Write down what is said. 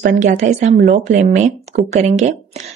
बन गया था। इसे हम लो फ्लेम में कुक करेंगे।